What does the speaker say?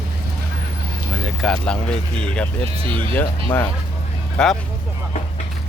บรรยากาศหลังเวทีครับ FC เยอะมากครับ